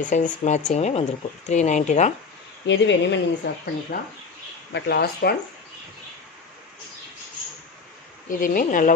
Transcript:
Designs மேட்சிங்குமே வந்திருக்கும். 390 தான். எது வேணுமே நீங்கள் செலக்ட் பண்ணிக்கலாம். But last one, இதுவுமே நல்ல.